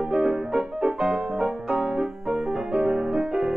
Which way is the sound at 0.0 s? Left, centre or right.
Right.